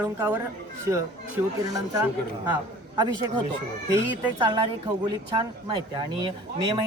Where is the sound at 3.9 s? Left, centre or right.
Centre.